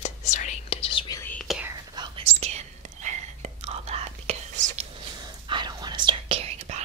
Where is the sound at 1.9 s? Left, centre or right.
Right.